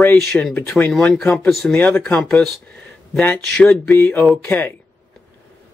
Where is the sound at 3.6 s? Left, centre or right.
Centre.